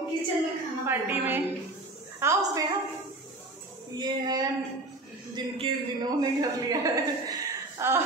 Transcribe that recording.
Kitchen में खाना party में। आओ स्नेहा, ये है जिन्होंने घर लिया है।